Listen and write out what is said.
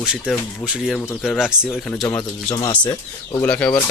বুশির মতন করে রাখছি, ওইখানে জমা জমা আছে, ওগুলাকে আবার।